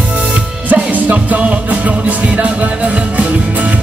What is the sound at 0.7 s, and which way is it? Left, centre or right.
Music, right.